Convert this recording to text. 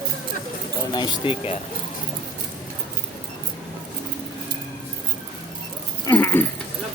Ito na sticker.